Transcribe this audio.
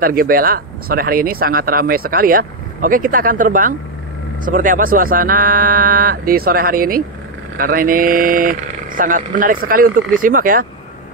GBLA sore hari ini sangat ramai sekali ya. Oke, kita akan terbang seperti apa suasana di sore hari ini, karena ini sangat menarik sekali untuk disimak ya.